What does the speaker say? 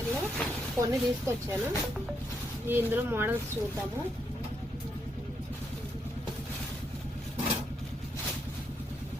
కొన్ని తీసుకొచ్చాను. ఇందులో మోడల్స్ చూద్దాము.